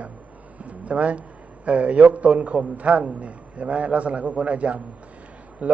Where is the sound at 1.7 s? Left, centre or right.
Right.